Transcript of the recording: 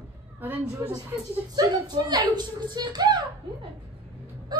غادي نتزوج. كنتفلى عليك، واش كنتي؟